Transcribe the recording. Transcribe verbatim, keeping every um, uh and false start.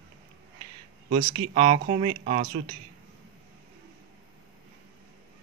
उसकी आंखों में आंसू थे।